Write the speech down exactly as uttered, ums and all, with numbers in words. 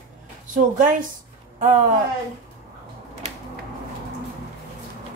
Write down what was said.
So guys, uh,